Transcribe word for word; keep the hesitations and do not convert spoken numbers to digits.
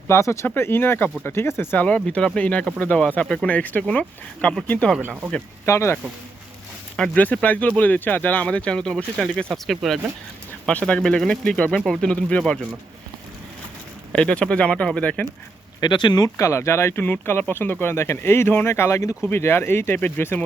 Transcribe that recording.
Plus হচ্ছে আপনার inner কাপড়টা, ঠিক আছে? সালোয়ার ভিতরে আপনি ইনার কাপড় দেওয়া আছে, আপনার কোনো এক্সট্রা কোনো কাপড় কিনতে হবে না। ওকে, কালারটা দেখো। আর ড্রেসের প্রাইসগুলো বলে দিচ্ছি। আর যারা আমাদের চ্যানেল নতুন, অবশ্যই চ্যানেলটিকে সাবস্ক্রাইব করে রাখবেন, পাশে থাকা বেল আইকনে ক্লিক রাখবেন পরবর্তী নতুন ভিডিও পাওয়ার জন্য। এটা হচ্ছে আপনার জামাটা হবে, দেখেন এটা হচ্ছে নুট কালার। যারা একটু নুট কালার পছন্দ করেন, দেখেন এই ধরনের কালার কিন্তু খুবই রেয়ার এই টাইপের ড্রেসের।